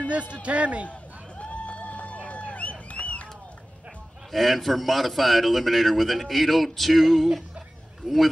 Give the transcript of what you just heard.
This to Tammy. And for modified eliminator with an 802 with